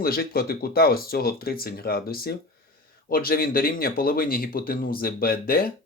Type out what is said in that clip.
Лежить проти кута ось цього в 30 градусів. Отже, він дорівнює половині гіпотенузи BD.